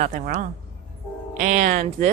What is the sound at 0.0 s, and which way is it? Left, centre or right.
Speech, right.